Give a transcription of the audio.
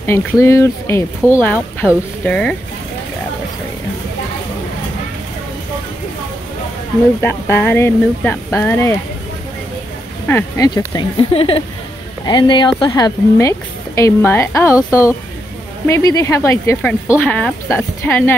Includes a pull-out poster. Grab this for you. Move that body, move that body. Huh, interesting. And they also have mixed a mutt. Oh, so maybe they have like different flaps. That's $10.99.